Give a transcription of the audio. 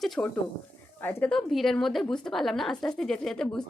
ছোট। আজকে তো ভিড়ের মধ্যে বুঝতে পারলাম না, আস্তে আস্তে যেতে যেতে বুঝতে।